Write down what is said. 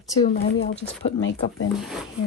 Too, maybe I'll just put makeup in here.